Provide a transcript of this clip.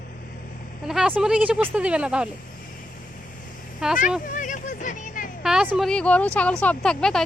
মানে হাঁস মুরগি কিছু পুষতে দিবে না তাহলে? হাঁস মুরগি, গরু, ছাগল সব থাকবে, তাই।